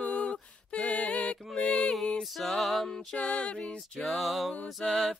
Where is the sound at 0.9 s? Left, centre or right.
Left.